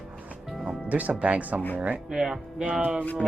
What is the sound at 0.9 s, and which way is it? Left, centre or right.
Speech, right.